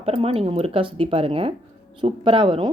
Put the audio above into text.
அப்புறமா நீங்கள் முறுக்காக சுற்றி பாருங்கள், சூப்பராக வரும்.